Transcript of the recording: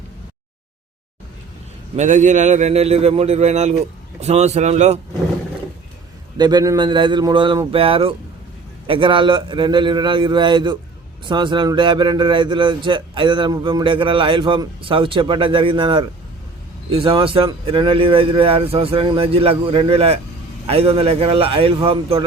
మెదక్ జిల్లాలో 2023-24 సంవత్సరంలో 78 మంది రైతులు 336 ఎకరాల్లో, 2024-25 సంవత్సరంలో 152 రైతులు వచ్చే 533 ఎకరాల ఆయిల్ ఫామ్ సాగు చేపట్టడం జరిగిందన్నారు. ఈ సంవత్సరం 2025-26 సంవత్సరానికి మెదక్ జిల్లాకు 2500 ఎకరాల ఆయిల్ ఫామ్ తోట.